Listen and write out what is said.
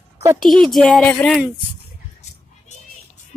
कति जहर है फ्रेंड्स।